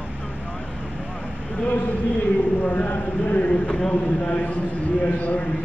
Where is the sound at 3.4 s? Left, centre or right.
Left.